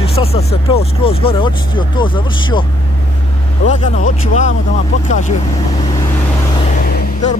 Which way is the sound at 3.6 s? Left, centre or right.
Left.